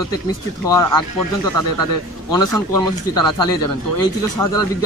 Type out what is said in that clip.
পদত্যাগ নিশ্চিত হওয়ার আগ পর্যন্ত তাদের তাদের অনশন কর্মসূচি তারা চালিয়ে যাবেন। তো এই ছিল শাহজালাল বিজ্ঞান।